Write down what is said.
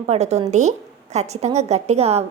పడుతుంది. ఖచ్చితంగా గట్టిగా.